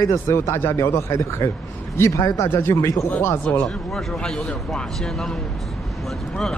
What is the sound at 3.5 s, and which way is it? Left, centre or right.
A man's voice, centre.